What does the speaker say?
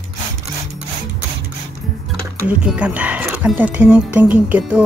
이렇게 간당간당 댕긴 게 또.